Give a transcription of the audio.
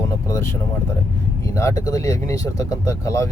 ಪ್ರದರ್ಶನ ಮಾಡ್ತಾರೆ. ಈ ನಾಟಕದಲ್ಲಿ ಅಭಿನಯಿಸಿರ್ತಕ್ಕಂಥ.